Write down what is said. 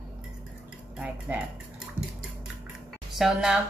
Like that. So now